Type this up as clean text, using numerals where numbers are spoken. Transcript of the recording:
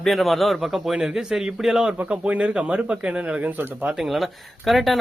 அப்படின்ற மாதிரி தான் ஒரு பக்கம் போயின்னு இருக்கு. சரி, இப்படியெல்லாம் ஒரு பக்கம் போயின்னு இருக்க, மறுபக்கம் என்ன நடக்குதுன்னு சொல்லிட்டு பாத்தீங்கன்னா கரெக்டா.